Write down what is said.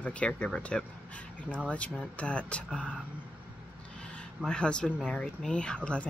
A caregiver tip. Acknowledgement that my husband married me 11